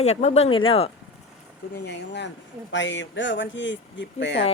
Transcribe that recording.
อยากมาเบิ่งนี่แล้ว ชุดยังไงงามๆไปเด้อวันที่28 อยู่ไส